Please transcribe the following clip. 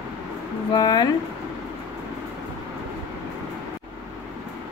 1।